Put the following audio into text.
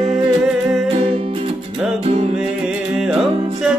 नगमे हमसे।